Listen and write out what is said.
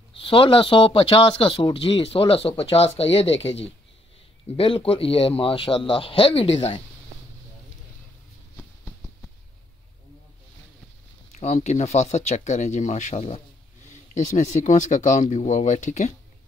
1650 का सूट जी, 1650 का। ये देखे जी, बिल्कुल ये माशाल्लाह हैवी डिज़ाइन, काम की नफासत चेक करें जी माशाल्लाह। इसमें सीक्वेंस का काम भी हुआ हुआ है, ठीक है।